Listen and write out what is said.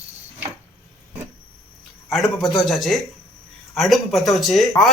அடுப்பு பற்ற வச்சாச்சு. அடுப்பு பற்ற வச்சு.